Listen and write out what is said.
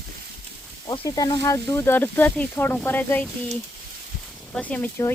ઓશિતાનું હાવ દૂધ અડધાથી થોડું કરે ગઈ હતી. પછી અમે જોઈ.